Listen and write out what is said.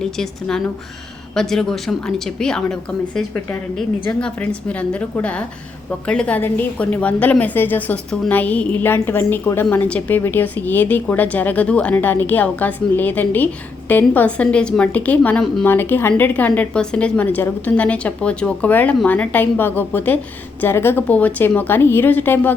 తెలియజేస్తున్నాను వజ్రఘోషం అని చెప్పి ఆవిడ ఒక మెసేజ్ పెట్టారండి. నిజంగా ఫ్రెండ్స్, మీరందరూ కూడా ఒక్కళ్ళు కాదండి, కొన్ని వందల మెసేజెస్ వస్తూ ఉన్నాయి. ఇలాంటివన్నీ కూడా మనం చెప్పే వీడియోస్ ఏది కూడా జరగదు అనడానికి అవకాశం లేదండి. 10% మట్టికి మనకి 100కి 100% మనం జరుగుతుందనే చెప్పవచ్చు. ఒకవేళ మన టైం బాగోకపోతే జరగకపోవచ్చేమో, కానీ ఈరోజు టైం.